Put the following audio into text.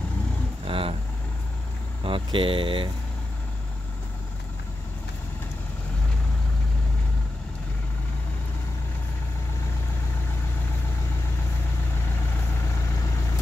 Okey.